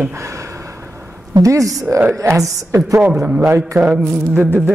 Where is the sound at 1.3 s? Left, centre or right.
Right.